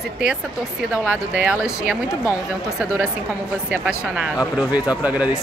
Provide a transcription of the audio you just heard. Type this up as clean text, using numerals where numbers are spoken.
E ter essa torcida ao lado delas, e é muito bom ver um torcedor assim como você, apaixonado. Aproveitar para agradecer.